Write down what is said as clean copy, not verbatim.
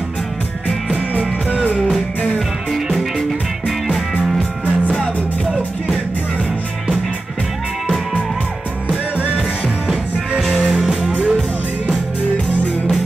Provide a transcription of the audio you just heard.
To an early end. Let's have a cocaine brunch. Well, she stays, if she flicks her.